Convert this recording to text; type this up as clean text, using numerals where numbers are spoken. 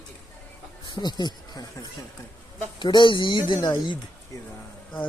Today is Eid na Eid.